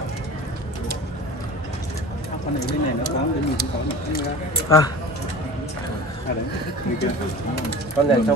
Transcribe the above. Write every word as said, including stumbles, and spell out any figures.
Con này bên này nó có, bên mình cũng có mà. À. À đấy. Con này trong.